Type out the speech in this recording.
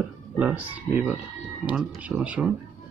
Plus B bar 1 সমান সমান।